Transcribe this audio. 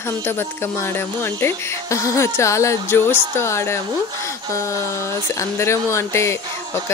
ఉత్సాహంతో బతుకమ్మ ఆడాము. అంటే చాలా జోష్తో ఆడాము అందరము. అంటే ఒక